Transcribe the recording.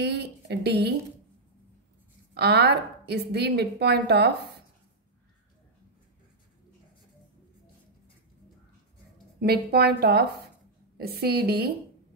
D, R is the midpoint of CD.